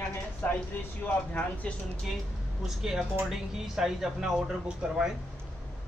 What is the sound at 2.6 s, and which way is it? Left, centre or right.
Speech, centre.